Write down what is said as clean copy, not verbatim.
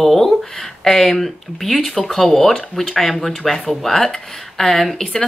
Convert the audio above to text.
Beautiful co-ord, which I am going to wear for work. It's in a